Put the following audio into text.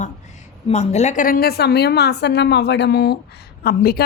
మంగళకరంగా సమయం ఆసన్నం అవ్వడము, అంబికా.